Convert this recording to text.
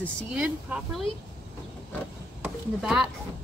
Is seated properly in the back.